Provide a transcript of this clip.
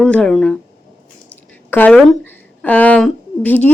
ভুল ধারণা। কারণ ভিডিও।